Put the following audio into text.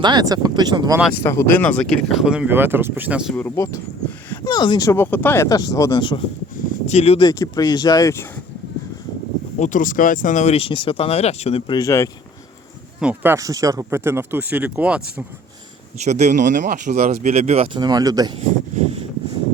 Да, це фактично 12 година, за кілька хвилин бювет розпочне свою роботу. Ну, а з іншого боку, та я теж згоден, що ті люди, які приїжджають у Трускавець на новорічні свята, навряд чи вони приїжджають, ну, в першу чергу пити нафтусю і лікуватися. Тому нічого дивного нема, що зараз біля бювету нема людей.